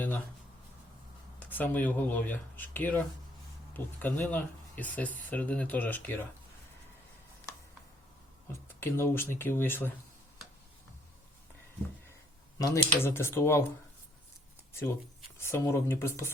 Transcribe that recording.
Так само і оголов'я. Шкіра, тут тканина і з середини теж шкіра. Ось такі наушники вийшли. На них я затестував ці от саморобні приспособлення.